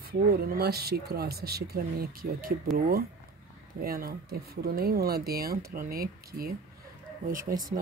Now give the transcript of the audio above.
Furo numa xícara, ó, essa xícara minha aqui, ó, quebrou. Tá vendo? Não tem furo nenhum lá dentro, ó, nem aqui. Hoje vou ensinar.